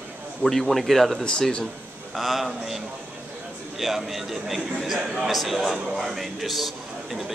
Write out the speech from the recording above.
What do you want to get out of this season? I mean, it did make me miss it a lot more. I mean, just I think the